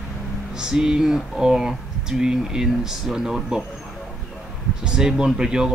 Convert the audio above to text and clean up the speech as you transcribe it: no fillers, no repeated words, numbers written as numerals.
Seeing or doing in your notebook. សរសេរ4ប្រយោគ។